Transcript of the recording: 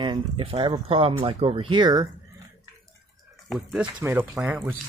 And if I have a problem like over here with this tomato plant, which